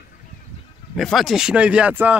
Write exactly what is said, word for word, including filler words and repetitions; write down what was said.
Ne facem și noi viața.